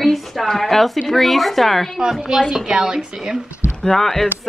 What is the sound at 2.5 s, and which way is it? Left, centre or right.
Speech, centre.